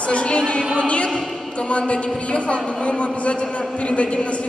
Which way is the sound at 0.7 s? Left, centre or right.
Left.